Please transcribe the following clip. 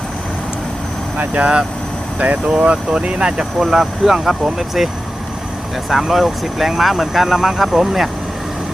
น่าจะแต่ตัวนี้น่าจะคนละเครื่องครับผม FC แต่ 360 แรงม้าเหมือนกันละมั้งครับผมเนี่ย